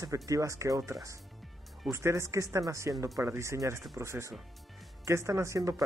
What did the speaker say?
Efectivas que otras. ¿Ustedes qué están haciendo para diseñar este proceso? ¿Qué están haciendo para